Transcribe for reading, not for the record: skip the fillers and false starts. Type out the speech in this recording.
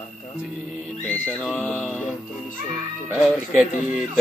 Zitte se no, perché ti.